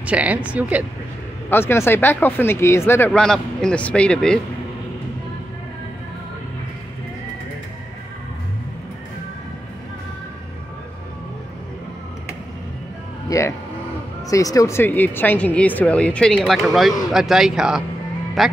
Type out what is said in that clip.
Chance, you'll get... I was going to say back off in the gears, let it run up in the speed a bit. Yeah. So you're still you're changing gears too early. You're treating it like a day car. Back.